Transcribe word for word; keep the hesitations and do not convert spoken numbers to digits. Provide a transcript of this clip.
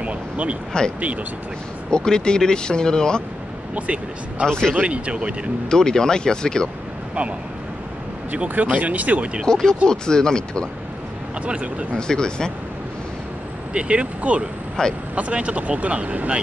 もののみで移動していただきます。遅れている列車に乗るのはもうセーフです。時刻表通りに一応動いている。通りではない気がするけど。まあまあまあ、時刻表基準にして動いている。公共交通のみってことだ。あ、つまりそういうことです。うん、そういうことですね。で、ヘルプコール。はい。さすがにちょっと酷なのでない。